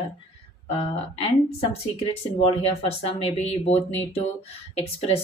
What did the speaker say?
And some secrets involved here for some. Maybe you both need to express.